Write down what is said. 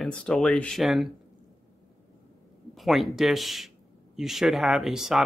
Installation, point dish. You should have a